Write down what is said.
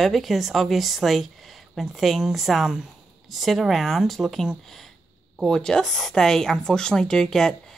Because obviously when things sit around looking gorgeous, they unfortunately do get